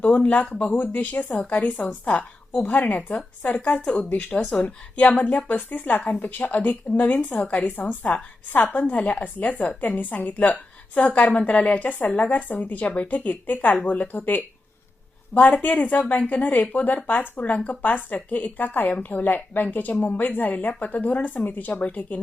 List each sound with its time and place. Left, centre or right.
0.0 s a woman's voice: left
6.0 s a woman's voice: centre
6.2 s a woman's voice: left